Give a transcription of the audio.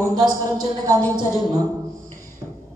मोहनदास करमचंद गांधींचा जन्म.